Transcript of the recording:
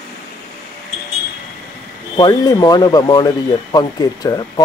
பள்ளி மாணவ மாணவியர் பங்கேற்ற.